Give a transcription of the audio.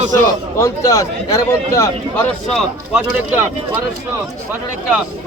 50, 1150, 1200, 500 টাকা, 1200, 500 টাকা।